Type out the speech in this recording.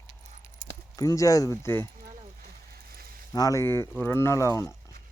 பிஞ்சாகுது பத்தி. நாளைக்கு ஒரு 2 நாள் ஆகணும்.